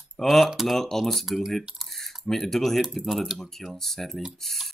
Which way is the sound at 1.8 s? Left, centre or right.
Centre.